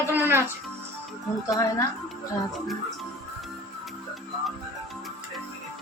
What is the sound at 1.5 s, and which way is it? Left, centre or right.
Speech, centre.